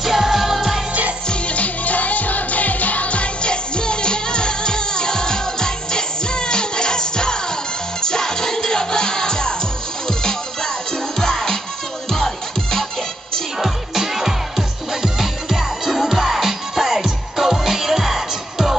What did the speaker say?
Go like this. 이렇게 내려가 like this. 내려가. Go like this. 다 같이 더. 자, 흔들어봐. 자, 오른쪽으로 걸어봐. 두 발, 손을 머리, 어깨, 치고 치고. 다시 또 왼쪽으로 가. 두 발, 발 짚고 일어나. 짚고.